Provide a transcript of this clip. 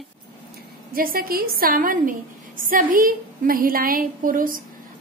जैसा कि सावन में सभी महिलाएं, पुरुष।